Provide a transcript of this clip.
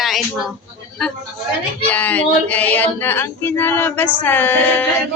Kain mo. Yan. Ayan na ang kinalabasan.